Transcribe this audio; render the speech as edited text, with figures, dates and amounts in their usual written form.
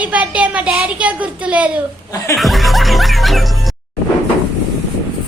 Birthday మా డాడీకే గుర్తులేదు.